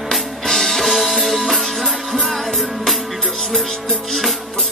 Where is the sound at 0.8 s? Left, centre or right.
Centre.